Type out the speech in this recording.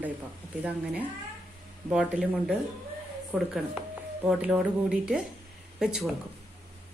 ഇപ്പോൾ. അപ്പോൾ ഇതങ്ങനെ ബോട്ടിലും കൊണ്ട് കൊടുക്കണം. ബോട്ടിലോട് കൂടിയിട്ട് വെച്ച് കൊടുക്കും.